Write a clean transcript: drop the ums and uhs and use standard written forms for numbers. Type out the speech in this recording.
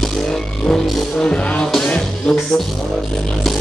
With a loud back, look the buzz.